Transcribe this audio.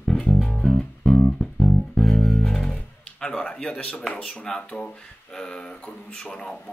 Allora, io adesso ve l'ho suonato con un suono